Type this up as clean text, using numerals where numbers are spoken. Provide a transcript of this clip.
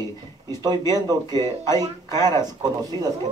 Y estoy viendo que hay caras conocidas que